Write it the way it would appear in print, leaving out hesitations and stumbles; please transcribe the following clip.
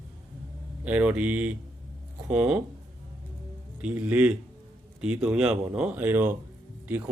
အဲ့တော့ဒီခွန်ဒီ4ဒီ3ညပေါ့နော်။အဲ့တော့ဒီခွ